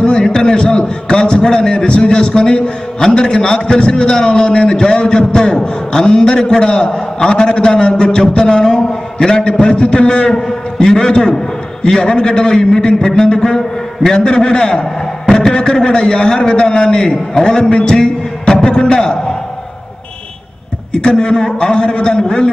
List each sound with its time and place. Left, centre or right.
0.0 s a man's voice: centre
21.0 s a man's voice: left